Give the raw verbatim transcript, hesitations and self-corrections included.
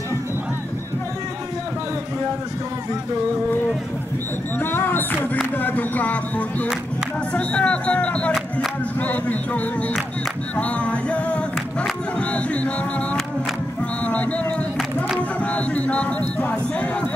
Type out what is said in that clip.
Ele dia Mariquinha nos convidou na subida do Caputu. Na sexta-feira Mariquinha nos convidou. Ai, vamos imaginar, ai, vamos imaginar, vai ser.